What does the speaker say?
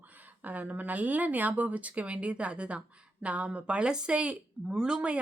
நம்ம நல்லா ஞாபகம் வச்சுக்க வேண்டியது அதுதான். நாம பழசை முழுமையாக.